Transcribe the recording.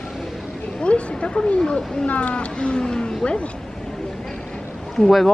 Uy, se está comiendo un huevo. Un huevo.